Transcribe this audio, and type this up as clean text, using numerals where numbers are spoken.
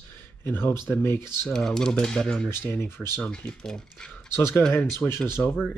In hopes that makes a little bit better understanding for some people. So let's go ahead and switch this over.